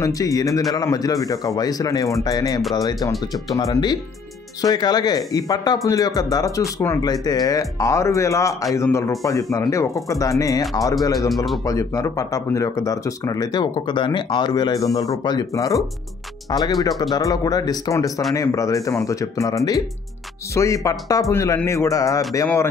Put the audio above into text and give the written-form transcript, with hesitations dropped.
నుంచి 8 నెలల మధ్యలో వీటి యొక్క వయసులు అనేవి ఉంటాయని బ్రదర్ అయితే మనతో చెప్తున్నారండి. సో ఇక అలాగే ఈ పట్టా పుంజుల యొక్క ధర చూసుకున్నట్లయితే 6,500 రూపాయలు చెప్తున్నారండి. ఒక్కొక్క దాన్ని 6,500 రూపాయలు చెప్తున్నారు. పట్టా పుంజుల యొక్క ధర చూసుకున్నట్లయితే ఒక్కొక్క దాన్ని 6,500 రూపాయలు చెప్తున్నారు. అలాగే వీటి యొక్క ధరలో కూడా డిస్కౌంట్ ఇస్తానని బ్రదర్ అయితే మనతో చెప్తున్నారండి. సో ఈ పట్టా పుంజులన్నీ కూడా భీమవరం